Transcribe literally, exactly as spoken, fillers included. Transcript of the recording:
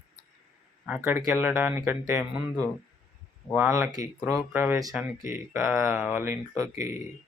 అక్కడికి వెళ్ళడానికంటే ముందు వాళ్ళకి గృహప్రవేశానికి వాళ్ళ ఇంట్లోకి.